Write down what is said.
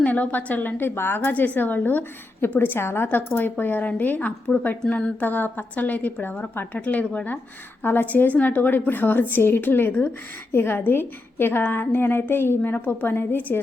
నిలవ పచ్చళ్ళు అంటే బాగా చేసేవాళ్ళు ఇప్పుడు చాలా తక్కువ అయిపోయారండి. అప్పుడు పట్టినంతగా పచ్చళ్ళు అయితే ఇప్పుడు ఎవరు పట్టట్లేదు కూడా. అలా చేసినట్టు కూడా ఇప్పుడు ఎవరు చేయట్లేదు. ఇక నేనైతే ఈ మినపప్పు అనేది.